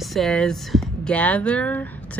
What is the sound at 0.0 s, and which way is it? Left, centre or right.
Speech, centre.